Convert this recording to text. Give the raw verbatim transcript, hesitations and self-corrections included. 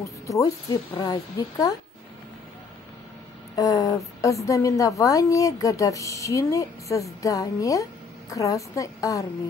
Устройстве праздника э, в ознаменование годовщины создания Красной Армии.